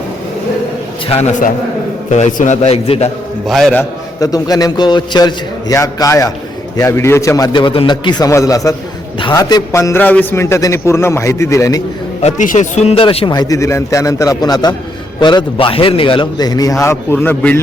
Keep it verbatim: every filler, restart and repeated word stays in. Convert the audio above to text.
छान असा. तर हयसून आता एक्झिट हा, बाहेर हा. तर तुमका नेमकं चर्च ह्या काय हा, ह्या व्हिडिओच्या माध्यमातून नक्की समजला असत. दहा ते पंधरा वीस मिनटं त्यांनी पूर्ण माहिती दिली आणि अतिशय सुंदर अशी माहिती दिली. आणि त्यानंतर आपण आता परत बाहेर निघालो. तर ह्यांनी हा पूर्ण बिल्डिंग.